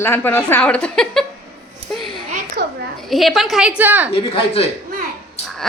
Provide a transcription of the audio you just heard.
लहानपणापासून आवडतं. हे पण खायचं. हे बी खायचंय. नाही.